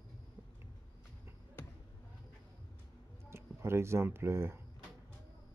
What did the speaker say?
Par exemple.